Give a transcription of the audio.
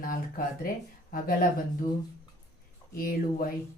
4 ಆದರೆ ಅಗಲ ಬಂದು 7y.